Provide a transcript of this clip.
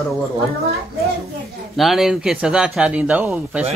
نه هاڻي هن کي سزا ڇا ڏيندؤ؟ فيصلو.